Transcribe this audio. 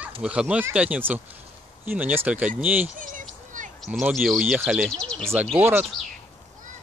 Выходной в пятницу, и на несколько дней многие уехали за город.